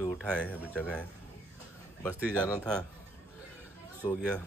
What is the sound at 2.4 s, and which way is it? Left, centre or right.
Speech, centre.